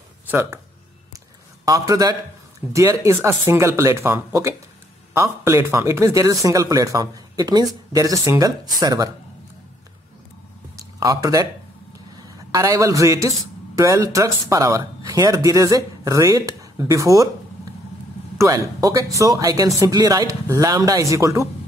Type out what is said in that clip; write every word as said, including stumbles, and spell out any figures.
So after that, there is a single platform. Okay, a platform, it means there is a single platform, it means there is a single server. After that, arrival rate is twelve trucks per hour. Here there is a rate before twelve. Okay, so I can simply write lambda is equal to